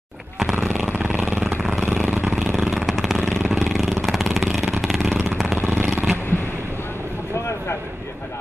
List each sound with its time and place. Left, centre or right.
0.8 s vehicle: right
2.5 s vehicle: centre
5.6 s vehicle: right